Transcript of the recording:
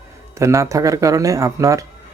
তো না থাকার কারণে আপনার